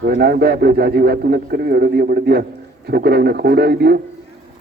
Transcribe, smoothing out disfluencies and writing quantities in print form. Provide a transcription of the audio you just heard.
હવે નારાયણભાઈ, આપણે જાજી વાતો નથી કરવી, અડદિયા બળદિયા છોકરાઓને ખવડાવી દો.